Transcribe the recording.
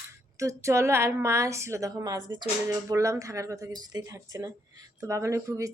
তো চলো, আর মা এসেছিলো, দেখো মা আজকে চলে যাবে, বললাম থাকার কথা, কিছুতেই থাকছে না। তো বাবানের খুব।